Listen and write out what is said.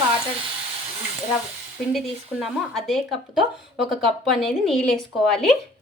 Water పిండి తీసుకున్నామో అదే కప్పుతో ఒక కప్పు అనేది నీళ్ళు వేసుకోవాలి.